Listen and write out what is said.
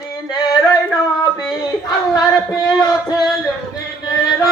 দিনের ওই নবী। আল্লাহর প্রিয় ছিলেন দিনের।